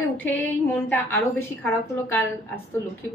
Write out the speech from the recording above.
উঠেই মনটা আরো বেশি খারাপ হলো, কাল আজ তো লক্ষ্মী।